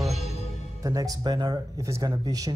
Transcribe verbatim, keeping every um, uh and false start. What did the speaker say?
The next banner, if it's gonna be Shin.